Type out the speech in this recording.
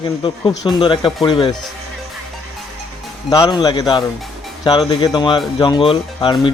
কিন্তু খুব সুন্দর একটা পরিবেশ, দারুণ লাগে, দারুণ। চারদিকে তোমার জঙ্গল আর।